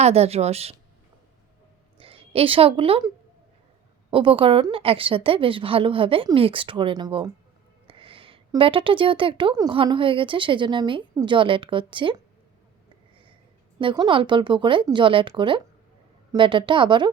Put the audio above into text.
আদার রস। এই সবগুলো উপকরণ একসাথে বেশ ভালোভাবে মিক্সড করে নেব। ব্যাটারটা যেহেতু একটু ঘন হয়ে গেছে, সেজন্য আমি জল অ্যাড করছি। দেখুন, অল্প অল্প করে জল অ্যাড করে ব্যাটারটা আবারও